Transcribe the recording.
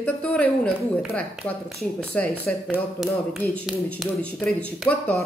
Spettatore 1, 2, 3, 4, 5, 6, 7, 8, 9, 10, 11, 12, 13, 14.